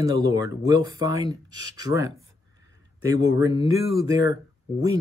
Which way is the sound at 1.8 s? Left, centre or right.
Centre.